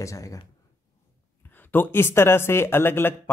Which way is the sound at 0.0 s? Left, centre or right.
Left.